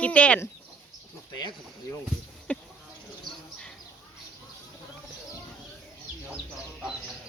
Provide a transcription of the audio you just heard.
ขี้เต้น แตกนี่ลง